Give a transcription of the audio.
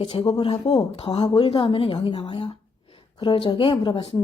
제곱을 하고 더하고 1 더하면 0이 나와요. 그럴 적에 물어봤습니다.